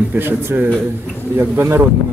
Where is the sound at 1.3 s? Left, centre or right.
Right.